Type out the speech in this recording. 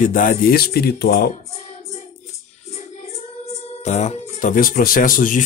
Espiritual, tá? Talvez processos de